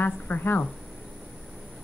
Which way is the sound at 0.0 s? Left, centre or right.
Left.